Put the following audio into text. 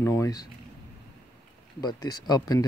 Noise, but this up and